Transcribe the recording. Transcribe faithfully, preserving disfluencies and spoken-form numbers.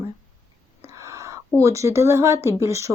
Отже, делегати.